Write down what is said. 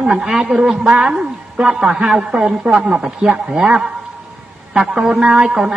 មិនអាចរស់បាន គាត់ក៏ហៅកូនគាត់មកបញ្ជាក់ប្រាប់ថា កូនហើយកូន។